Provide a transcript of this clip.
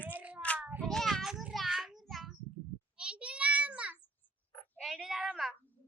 అరే ఆగుర్రా ఆగుర్రా. ఏంటి రామా? ఏంటి రామా?